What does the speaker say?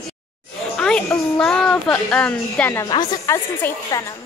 I love denim. I was gonna say denim.